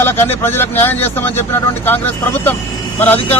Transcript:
అన్ని ప్రజలకు న్యాయం చేస్తామని చెప్పినటువంటి కాంగ్రెస్ ప్రభుత్వం మరి అధికారం.